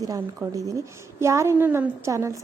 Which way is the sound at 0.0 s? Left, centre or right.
Centre.